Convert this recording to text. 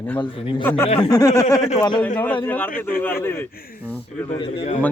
Animal. Koala is not animal. کردے دو کردے وے۔